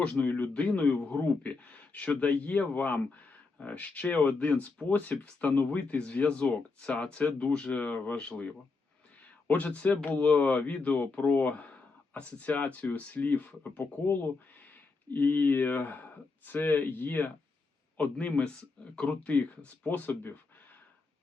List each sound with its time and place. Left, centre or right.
0.0 s a man's voice: left